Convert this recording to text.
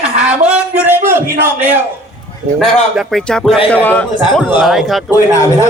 50,000 อยู่ในมือพี่น้องแล้ว นะครับ อยากไปจับครับ แต่ว่าคนหลายครับ โอ้ยหนาไปทาง